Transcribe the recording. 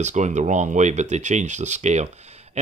It's going the wrong way, but they changed the scale.